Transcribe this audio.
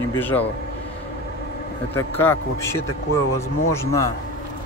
Не бежала. Это как вообще такое возможно?